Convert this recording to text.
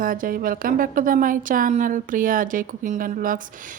Ajay. Welcome back to the my channel Priya Ajay cooking and vlogs.